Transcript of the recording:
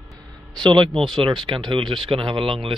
So like most other scan tools, it's going to have a long list.